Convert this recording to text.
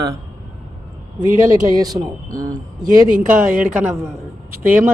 వీడియోలు ఇట్లా చేస్తున్నావు, ఏది ఇంకా ఏడికన్నా ఫేమస్?